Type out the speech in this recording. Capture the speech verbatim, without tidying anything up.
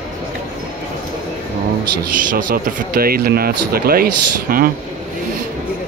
Also, das ist also der Verteiler zu den Gleis. Ja.